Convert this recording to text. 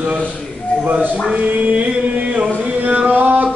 Βασίλειον ιερά.